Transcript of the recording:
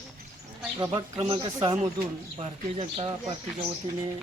प्रभाग क्रमांक 6मधून भारतीय जनता पार्टीच्या वतीने.